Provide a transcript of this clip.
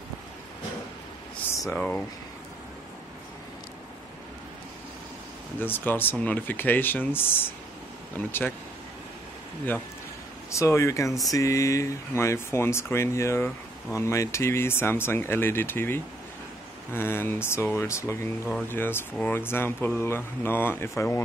So I just got some notifications. Let me check. Yeah, so you can see my phone screen here on my TV, Samsung LED TV, and so it's looking gorgeous. For example, now if I want